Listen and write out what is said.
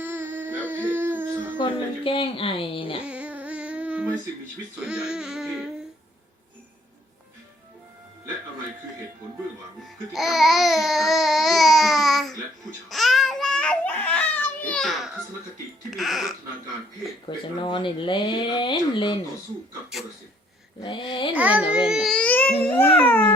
แล้วเพศถูกสร้าง คนมันแกล้งไอเนี่ย ทำไมสิ่งมีชีวิตส่วนใหญ่มีเพศ และอะไรคือเหตุผลเบื้องหลังพฤติกรรมการกีดกันระหว่างผู้หญิงและผู้ชายเห็นจากทัศนคติที่มีวิวัฒนาการเพศ กว่าจะนอนนี่เล่นเล่น ต่อสู้กับปรสิต เล่นเล่นอะเว้นอ่ะ